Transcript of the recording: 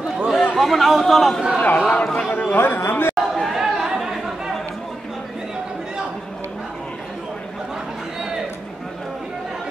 Common आऊ तल।